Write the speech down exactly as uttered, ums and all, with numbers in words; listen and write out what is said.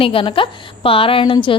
గనక పారాయణం.